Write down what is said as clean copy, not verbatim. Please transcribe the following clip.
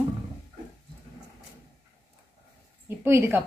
இப்போ இதுக்கு.